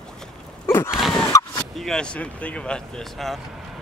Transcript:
You guys didn't think about this, huh?